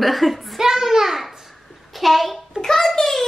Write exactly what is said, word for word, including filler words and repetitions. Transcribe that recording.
Donuts. Cake. Cookies.